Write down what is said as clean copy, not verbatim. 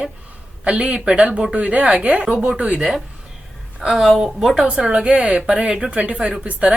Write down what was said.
ಅಲ್ಲಿ pedal boat ಇದೆ, ಹಾಗೆ ರೋಬೋಟು ಇದೆ. ಬೋಟ್ ಹೌಸ್ ಒಳಗೆ per head 25 rupees ತರ.